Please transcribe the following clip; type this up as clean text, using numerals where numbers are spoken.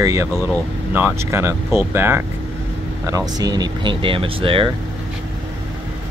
You have a little notch kind of pulled back. I don't see any paint damage there.